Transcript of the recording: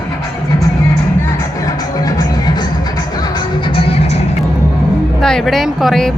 ഇവിടെയും കുറേ.